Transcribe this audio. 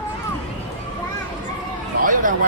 Bỏ vô đàng hoàng.